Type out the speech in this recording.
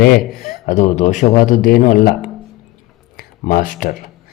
ಅದು ದೋಷವಾದುದೇನೂ ಅಲ್ಲ. ಮಾಸ್ಟರ್.